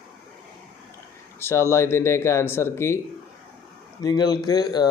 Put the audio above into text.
ഇൻഷാ അല്ലാഹ് ഇതിന്റെയൊക്കെ answer key നിങ്ങൾക്ക്.